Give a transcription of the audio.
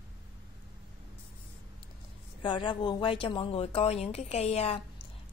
Rồi ra vườn quay cho mọi người coi những cái cây.